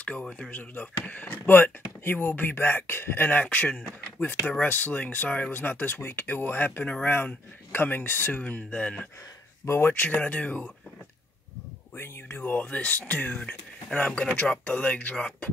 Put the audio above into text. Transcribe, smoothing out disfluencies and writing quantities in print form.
Going through some stuff. But he will be back in action with the wrestling. Sorry, it was not this week. It will happen around coming soon then. But what you gonna do when you do all this, dude? And I'm gonna drop the leg drop.